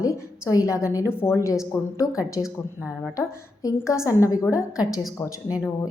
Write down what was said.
So ఇలాగ నేను fold చేసుకుంటూ కట్ చేసుకుంటున్నాను అనమాట. ఇంకా సన్నవి కూడా కట్ చేసుకోవచ్చు. నేను.